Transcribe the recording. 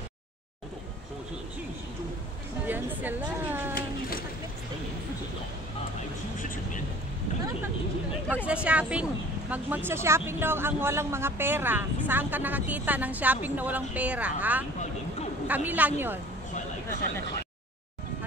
Yan sila. Magsa-shopping. Magsa-shopping daw ang walang mga pera. Saan ka nakakita ng shopping na walang pera, ha? Kami lang yon.